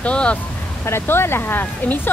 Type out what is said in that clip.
Para todas las emisoras.